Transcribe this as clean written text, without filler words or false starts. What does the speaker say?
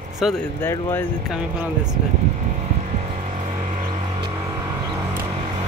So that voice is coming from this way.